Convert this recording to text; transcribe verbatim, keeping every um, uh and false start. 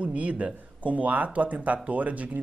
Punida como ato atentatório à dignidade.